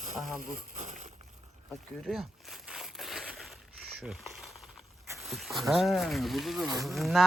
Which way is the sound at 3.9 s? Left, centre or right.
Centre.